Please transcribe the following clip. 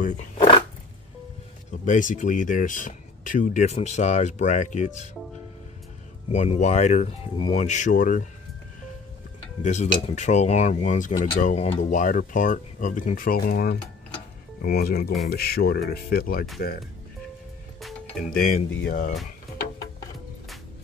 So basically there's two different size brackets, one wider and one shorter. This is the control arm. One's going to go on the wider part of the control arm, and one's going to go on the shorter to fit like that. And then the